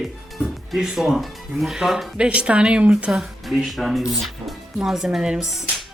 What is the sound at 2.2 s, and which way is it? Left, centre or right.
Speech, centre.